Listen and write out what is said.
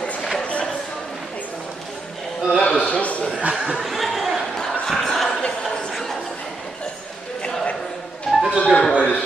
Oh, that was something. That's a different way to